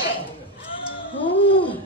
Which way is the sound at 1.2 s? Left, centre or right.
Centre.